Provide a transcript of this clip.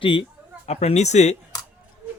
আপনার নিচে।